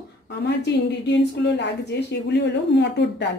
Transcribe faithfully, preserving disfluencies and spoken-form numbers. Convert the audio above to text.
আমার যে ইনগ্রিডিয়েন্টসগুলো লাগছে সেগুলি হলো মটর ডাল।